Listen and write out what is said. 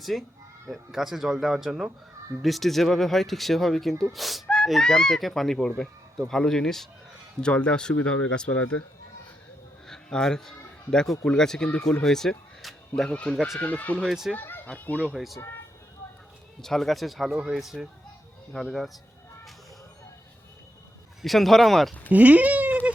গাছে জল দেওয়ার জন্য বৃষ্টি যেভাবে হয় ঠিক সেভাবে কিন্তু এই ড্যাম থেকে পানি পড়বে। তো ভালো জিনিস, জল দেওয়ার সুবিধা হবে গাছপালাতে। আর দেখো কুল গাছে কিন্তু কুল হয়েছে, দেখো কুল গাছে কিন্তু ফুল হয়েছে আর কুলও হয়েছে, ঝাল গাছে ঝালও হয়েছে, ঝাল গাছ। ঈশান ধর আমার।